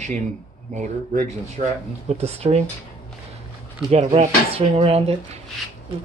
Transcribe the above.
Machine motor, Briggs and Stratton. With the string. You got to wrap the string around it.